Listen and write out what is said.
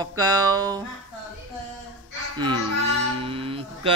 Kau.